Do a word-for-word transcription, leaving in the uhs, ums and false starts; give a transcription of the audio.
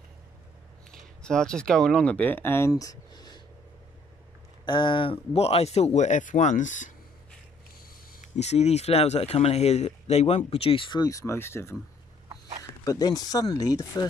So I'll just go along a bit, and uh, what I thought were F ones, you see these flowers that are coming out here, they won't produce fruits, most of them. But then suddenly the first